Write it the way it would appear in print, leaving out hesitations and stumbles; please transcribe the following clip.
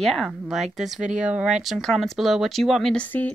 Yeah, like this video, write some comments below what you want me to see.